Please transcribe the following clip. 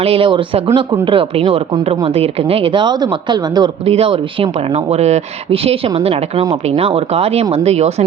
மலையில் ஒரு சகுன குன்று அப்படின்னு ஒரு குன்றும் வந்து இருக்குங்க. ஏதாவது மக்கள் வந்து ஒரு புதிதாக ஒரு விஷயம் பண்ணணும், ஒரு விசேஷம் வந்து நடக்கணும் அப்படின்னா, ஒரு காரியம் வந்து யோசனை.